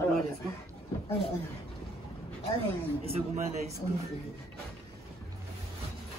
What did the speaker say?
ऐसे घुमाना है इसको।